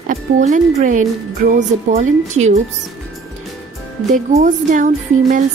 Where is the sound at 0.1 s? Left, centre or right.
Right.